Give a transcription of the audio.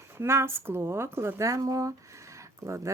На скло кладемо.